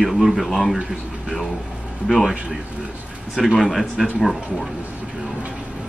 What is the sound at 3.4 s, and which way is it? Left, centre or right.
A man's voice, centre.